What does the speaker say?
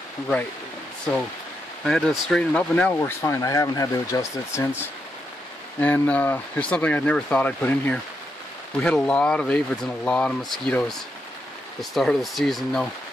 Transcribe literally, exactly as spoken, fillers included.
right. So I had to straighten it up, and now it works fine. I haven't had to adjust it since. And uh, here's something I'd never thought I'd put in here. We had a lot of aphids and a lot of mosquitoes at the start of the season though.